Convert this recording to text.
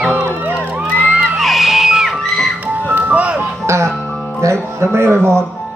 อ่ะยังไม่อวยพร